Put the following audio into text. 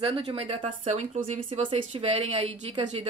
De uma hidratação, inclusive se vocês tiverem aí dicas de